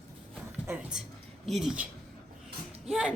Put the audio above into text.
Evet. Yedik. Yani.